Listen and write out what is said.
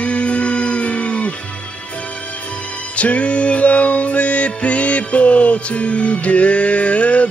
Two lonely people together.